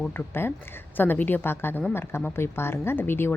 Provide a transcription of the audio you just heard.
போட்டிருப்பேன். ஸோ அந்த வீடியோ பார்க்காதவங்க மறக்காமல் போய் பாருங்கள். அந்த வீடியோவோட.